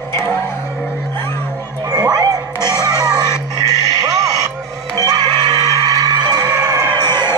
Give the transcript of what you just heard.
What?